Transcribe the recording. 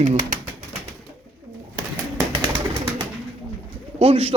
13.